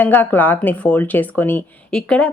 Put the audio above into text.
విధంగా క్లాత్ని ఫోల్డ్ చేసుకొని ఇక్కడ